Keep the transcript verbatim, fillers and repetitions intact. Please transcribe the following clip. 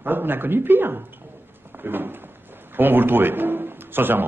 Hein? On a connu pire. Et vous? Comment vous le trouvez? Sincèrement.